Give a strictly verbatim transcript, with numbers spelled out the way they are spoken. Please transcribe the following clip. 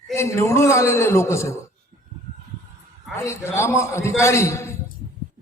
हे निवडून आलेले लोकसेवक आणि ग्राम अधिकारी.